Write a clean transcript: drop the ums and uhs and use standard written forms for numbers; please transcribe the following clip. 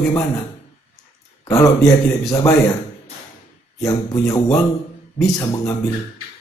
Bagaimana? Kalau dia tidak bisa bayar, yang punya uang bisa mengambil.